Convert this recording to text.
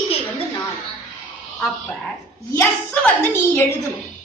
வந்து 4. அப்ப எஸ் வந்து நீ எழுதணும்.